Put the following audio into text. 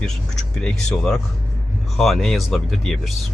Küçük bir eksi olarak haneye yazılabilir diyebiliriz.